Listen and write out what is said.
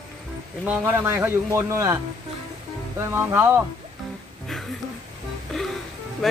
ไปมองเขาทำไมเขาอยู่ข้างบนนู่นน่ะ ไปมองเขา